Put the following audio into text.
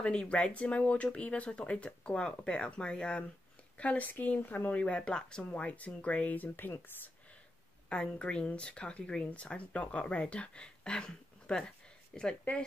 Have any reds in my wardrobe either, so I thought I'd go out a bit of my colour scheme. I normally wear blacks and whites and greys and pinks and greens, khaki greens. I've not got red, but it's like this.